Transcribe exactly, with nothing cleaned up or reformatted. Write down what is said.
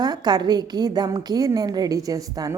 కర్రీకి దమ్కి నేను రెడీ చేస్తాను.